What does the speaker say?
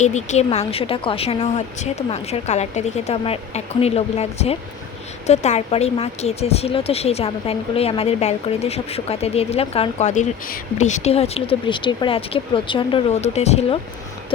এদিকে মাংসটা কষানো হচ্ছে, তো মাংসের কালারটা দেখে তো আমার এখনই লোভ লাগছে। তো তারপরেই মা কেচেছিল, তো সেই জামা প্যান্টগুলোই আমাদের ব্যালকনিতে সব শুকাতে দিয়ে দিলাম, কারণ কদিন বৃষ্টি হয়েছিলো, তো বৃষ্টির পরে আজকে প্রচণ্ড রোদ উঠেছিল। তো।